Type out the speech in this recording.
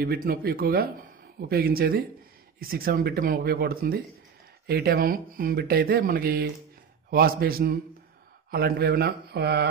ఈ బిట్ను ఎక్కువగా ఉపయోగించేది. ఈ 6 mm బిట్ మనకు ఉపయోగపడుతుంది. 8 mm బిట్ అయితే మనకి వాష్ బేసిన్ అలాంటివి ఏమైనా.